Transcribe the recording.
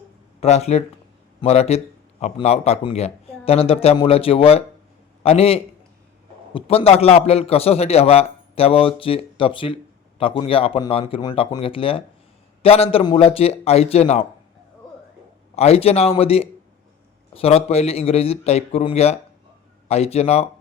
Translate मराठीत आपण नाव टाकून घ्या. त्यानंतर त्या मुलाचे वय आणि उत्पन्न दाखला आपल्याला कशासाठी हवा त्याबाबतचे तपशील टाकून घ्या. आपण नॉन क्रिमिनल टाकून घेतले आहे. त्यानंतर मुलाचे आईचे नाव. आईचे नावामध्ये सर्वात पहिले इंग्रजीत टाईप करून घ्या आईचे नाव.